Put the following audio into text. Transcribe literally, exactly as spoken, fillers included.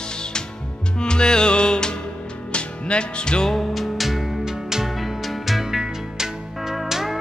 Lives next door.